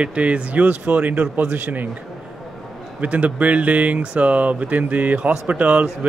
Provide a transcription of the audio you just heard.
It is used for indoor positioning within the buildings, within the hospitals.